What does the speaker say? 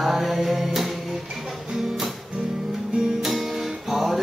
พอ